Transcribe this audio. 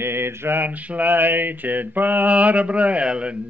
Maids ran slighted Barbara Ellen.